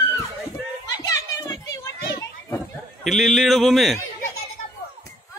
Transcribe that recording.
ಇಲ್ಲಿ ಇಲ್ಲಿ ಇಡು ಭೂಮಿ.